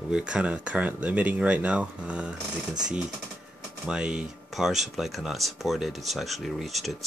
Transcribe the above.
We're kind of current limiting right now. As you can see, my power supply cannot support it. It's actually reached its